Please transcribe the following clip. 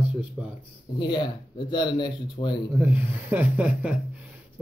Spots. Yeah, let's add an extra 20.